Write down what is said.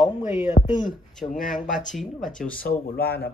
64, chiều ngang 39 và chiều sâu của loa là.